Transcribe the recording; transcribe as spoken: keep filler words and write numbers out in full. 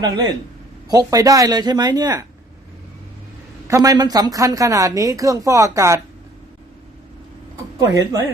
นั่งเล่น พกไปได้เลยใช่ไหมเนี่ย ทำไมมันสำคัญขนาดนี้เครื่องฟอกอากาศ ก็ก็เห็นไหม